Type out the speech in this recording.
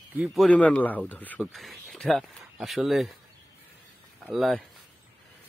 কি পরিমাণ লাউ দর্শক, এটা আসলে আল্লাহ।